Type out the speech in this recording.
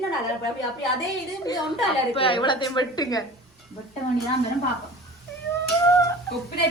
அப்படி அப்படி அதே இது இங்க ஒன்றால இருக்கு. இவ்வளத்தையும் வெட்டுங்க. வெட்ட வேண்டியதான் வெறும் பாப்போம்.